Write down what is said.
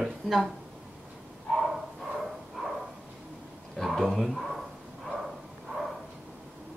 No. Abdomen.